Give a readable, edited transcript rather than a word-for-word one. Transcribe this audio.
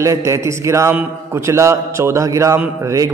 33 ग्राम, कुचला 14 ग्राम, रेग।